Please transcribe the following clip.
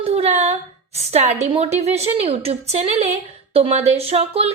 বন্ধুরা, study motivation YouTube চ্যানেলে তোমাদের সকল।